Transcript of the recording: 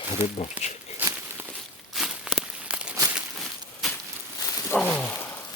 Грибочок.